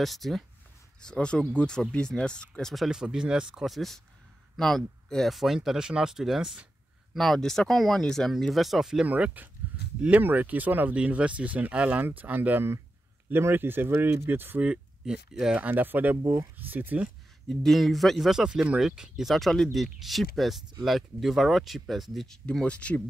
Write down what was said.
University. It's also good for business, especially for business courses. Now, for international students. Now, the second one is University of Limerick. Limerick is one of the universities in Ireland, and Limerick is a very beautiful and affordable city. The University of Limerick is actually the cheapest, like the overall cheapest, the most cheap.